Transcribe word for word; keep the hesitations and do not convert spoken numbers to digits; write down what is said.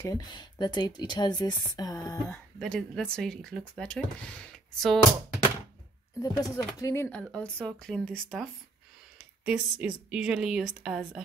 Clean. That's it. It has this, uh, that is, that's why it looks that way. So in the process of cleaning, I'll also clean this stuff. This is usually used as a